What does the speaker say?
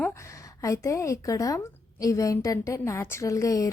అయితే ఇక్కడ ఇవేంటంటే న్యాచురల్గా.